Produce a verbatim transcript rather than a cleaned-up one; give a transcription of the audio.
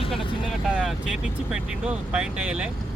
ఇక్కడ చిన్నగా ట- చేపించి పెట్టిండు, పాయింట్ వేయలే.